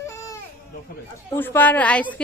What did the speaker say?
পুষ্পার ice cream.